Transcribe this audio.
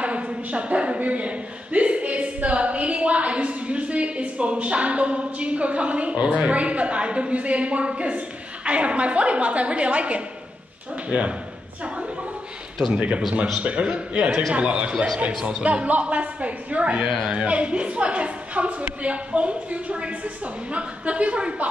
Haven't finished up that review yet. This is the 80 watt. I used to use it. It's from Shandong Jinko Company. It's great, but I don't use it anymore because I have my 40 watts. I really like it. Yeah. Doesn't take up as much space. Yeah, it takes up a lot less space also. A lot less space. You're right. Yeah. And this one comes with their own filtering system. You know, the filtering box.